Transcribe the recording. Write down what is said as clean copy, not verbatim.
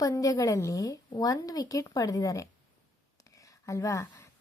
ಪಂದ್ಯಗಳಲ್ಲಿ ಒಂದು ವಿಕೆಟ್ ಪಡೆದಿದ್ದಾರೆ ಅಲ್ವಾ?